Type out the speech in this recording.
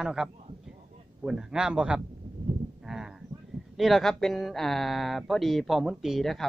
เนาะครับ พุ้นน่ะ งามบ่ครับ นี่แหละครับ เป็นพอดีพ่อมนตรีนะครับ